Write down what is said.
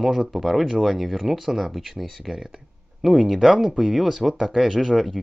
Может побороть желание вернуться на обычные сигареты. Ну и недавно появилась вот такая жижа.